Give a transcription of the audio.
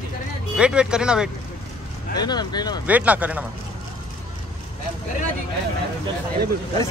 Wait wait Kareena, wait. Kareena ma'am, Kareena ma'am. Wait ना Kareena ma'am.